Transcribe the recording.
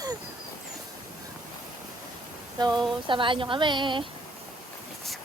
So, samahan nyo kami. Let's